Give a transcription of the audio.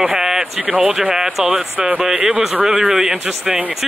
Hats, you can hold your hats, all that stuff. But it was really, really interesting.